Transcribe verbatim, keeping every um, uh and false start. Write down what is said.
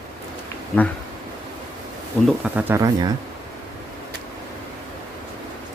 Nah, untuk tata caranya.